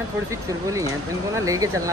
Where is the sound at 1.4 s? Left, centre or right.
Centre.